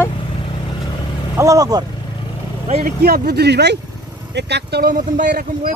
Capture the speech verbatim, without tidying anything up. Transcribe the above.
আল্লাহু আকবার ভাই, এটা কি অদ্ভুত জিনিস ভাই, এই কাকতাড়ুয়ার মতন ভাই এরকম।